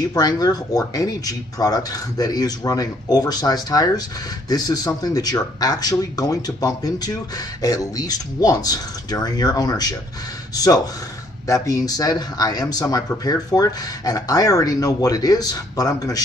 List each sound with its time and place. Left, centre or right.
0.1 s speech: centre